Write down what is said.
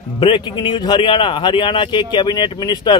Breaking news Haryana, Haryana के cabinet minister.